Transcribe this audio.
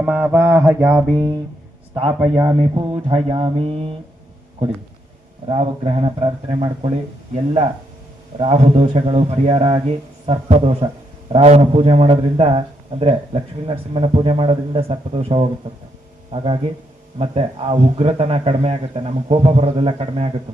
ಆವಾಹಯಾಮಿ ಸ್ಥಾಪಯಾಮಿ ಪೂಜಯಾಮಿ. ಕೊಡಿ. ರಾಹುಗ್ರಹಣ ಪ್ರಾರ್ಥನೆ ಮಾಡ್ಕೊಳ್ಳಿ. ಎಲ್ಲ ರಾಹು ದೋಷಗಳು ಪರಿಹಾರ ಆಗಿ ಸರ್ಪದೋಷ, ರಾಹುನ ಪೂಜೆ ಮಾಡೋದ್ರಿಂದ, ಅಂದರೆ ಲಕ್ಷ್ಮೀ ನರಸಿಂಹನ ಪೂಜೆ ಮಾಡೋದ್ರಿಂದ ಸರ್ಪದೋಷ ಹೋಗುತ್ತಂತೆ. ಹಾಗಾಗಿ ಮತ್ತೆ ಆ ಉಗ್ರತನ ಕಡಿಮೆ ಆಗುತ್ತೆ, ನಮಗೆ ಕೋಪ ಬರೋದೆಲ್ಲ ಕಡಿಮೆ ಆಗುತ್ತೆ.